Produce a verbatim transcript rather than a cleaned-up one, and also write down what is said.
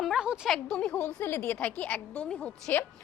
আমরা হচ্ছে একদমই হোলসেলে দিয়ে থাকি, একদমই হচ্ছে।